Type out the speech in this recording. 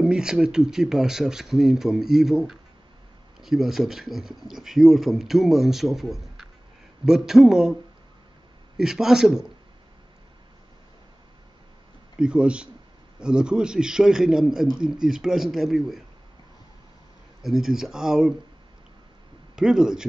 Mitzvah to keep ourselves clean from evil, keep ourselves pure from tumah and so forth. But tumah is possible because Elokus is shoichin and is present everywhere. And it is our privilege.